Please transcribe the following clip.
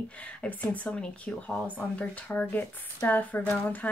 I've seen so many cute hauls on their Target stuff for Valentine's.